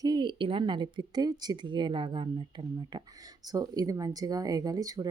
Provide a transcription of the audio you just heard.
ఇలా నలిపితే చితికేలాగా అన్నట్టు అనమాట. సో ఇది మంచిగా వేగాలి. చూడండి.